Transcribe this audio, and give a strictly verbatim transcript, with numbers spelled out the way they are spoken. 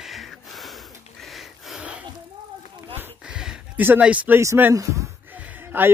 This is a nice place, man. I